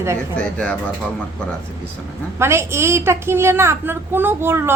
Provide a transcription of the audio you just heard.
ঠিক আছে, এটা আবার হলমার্ক করা আছে পিছনে। হ্যাঁ, মানে এইটা কিনলে না আপনার কোনো গোল্ড।